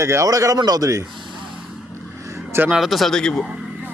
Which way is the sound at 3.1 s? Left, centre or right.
Centre.